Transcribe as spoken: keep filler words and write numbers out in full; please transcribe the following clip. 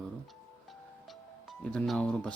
ಇದನ್ನು ಅವರು.